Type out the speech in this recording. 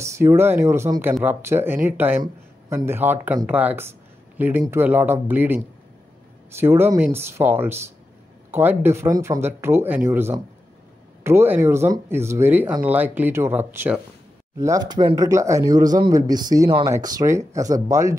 Pseudoaneurysm can rupture any time when the heart contracts, leading to a lot of bleeding. Pseudo means false, quite different from the true aneurysm. True aneurysm is very unlikely to rupture. Left ventricular aneurysm will be seen on X-ray as a bulge.